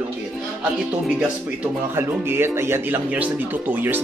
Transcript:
At ito, bigas po ito mga kalugit. Ayan, ilang years na dito, 2 years.